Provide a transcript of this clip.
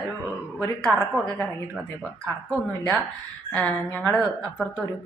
ഒരു കറക്കമൊക്കെ കറങ്ങിയിട്ട് വന്നേക്കുവാ. കറക്കമൊന്നുമില്ല, ഞങ്ങൾ അപ്പുറത്തൊരു